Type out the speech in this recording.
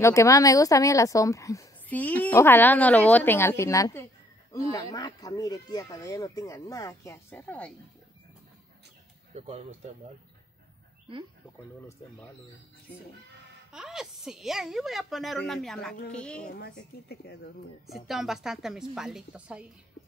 Lo que más me gusta a mí es la sombra. Sí. Ojalá no lo boten al final. Una hamaca, mire, tía, cuando ya no tenga nada que hacer. Ay. Yo cuando no esté mal. ¿Mm? Yo cuando no esté mal. Sí. Ah, sí, ahí voy a poner una mi hamaquita. Una hamaca aquí te quedas dormida. Sí, tengo bastante mis palitos ahí.